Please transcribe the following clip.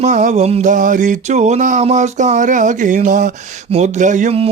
ധാരിച്ചു നമസ്കാര കീണ മുദ്രയും.